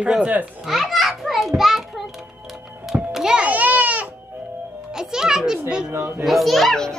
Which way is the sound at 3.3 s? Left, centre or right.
Right.